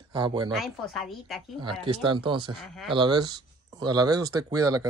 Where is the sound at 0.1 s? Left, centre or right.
Centre.